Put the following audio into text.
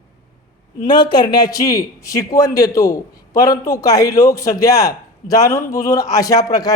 न करण्याची शिकवण देतो. परंतु काही लोक सध्या जाणून बुजून अशा प्रकारे.